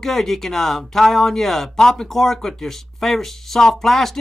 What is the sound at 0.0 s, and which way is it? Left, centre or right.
Speech, centre.